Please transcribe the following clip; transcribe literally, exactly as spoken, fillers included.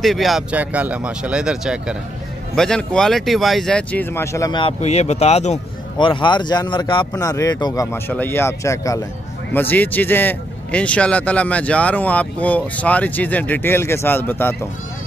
भी आप चेक कर लें माशाल्लाह, इधर चेक करें भाईजान, क्वालिटी वाइज है चीज़ माशाल्लाह, मैं आपको ये बता दूं। और हर जानवर का अपना रेट होगा माशाल्लाह, ये आप चेक कर लें। मज़ीद चीज़ें इंशाअल्लाह ताला मैं जा रहा हूँ, आपको सारी चीज़ें डिटेल के साथ बताता हूँ।